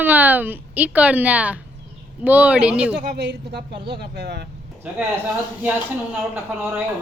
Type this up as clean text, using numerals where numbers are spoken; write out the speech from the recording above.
આમાં ઈકડ ના board new. જો કાપે એ રીતનું કાપવાનું, જો કાપે. જો કે સહજથી આ છે ને ઉના રોટલા ખાવાનો વારો આવ્યો.